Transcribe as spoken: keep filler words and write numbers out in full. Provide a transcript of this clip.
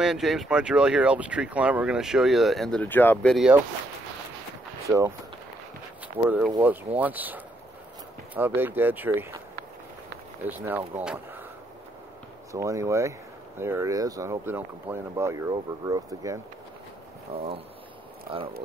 And James Margirelli here, Elvis Tree Climber. We're going to show you the end of the job video. So, where there was once a big dead tree is now gone. So anyway, there it is. I hope they don't complain about your overgrowth again. Um, I don't really.